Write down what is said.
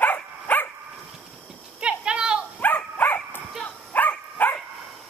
Okay, tunnel. Jump.